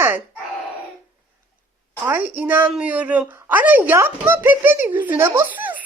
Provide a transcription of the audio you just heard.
Ay inanmıyorum. Aren yapma, Pepe'nin yüzüne basıyorsun.